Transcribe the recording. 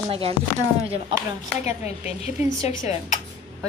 Sonuna geldik. Kanalıma videomu abone olmayı, like atmayı unutmayın. Hepinizi çok seviyorum.